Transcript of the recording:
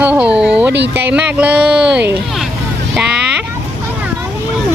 โอ้โห ดีใจมากเลย จ้า